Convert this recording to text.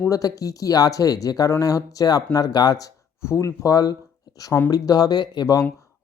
গুঁড়োতে কী কী আছে যে কারণে হচ্ছে আপনার গাছ ফুল ফল সমৃদ্ধ হবে এবং